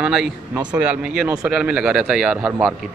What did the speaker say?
आई 900 रियाल में, ये 900 रियाल में लगा रहता है यार हर मार्केट।